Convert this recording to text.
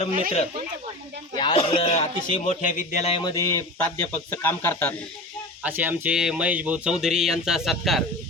मित्र हे आज अतिशय मोठ्या विद्यालयामध्ये प्राध्यापकचं काम करतात, असे आमचे महेश भाऊ चौधरी यांचा सत्कार.